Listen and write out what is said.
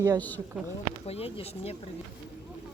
Ящиках. Вот, поедешь, мне привет.